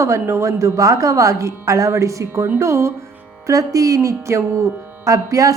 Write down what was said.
ಒಂದು ಭಾಗವಾಗಿ ಅಳವಡಿಸಿಕೊಂಡು ಪ್ರತಿನಿತ್ಯವೂ ಅಭ್ಯಾಸ.